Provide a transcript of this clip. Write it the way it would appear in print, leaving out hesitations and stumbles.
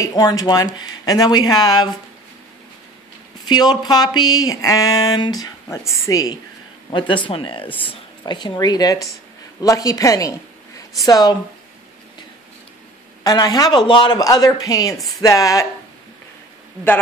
Orange one. And then we have Field Poppy, and let's see what this one is, if I can read it. Lucky Penny. So, and I have a lot of other paints that